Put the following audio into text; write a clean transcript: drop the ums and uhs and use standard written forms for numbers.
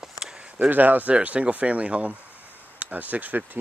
There's a house there, single family home, 615.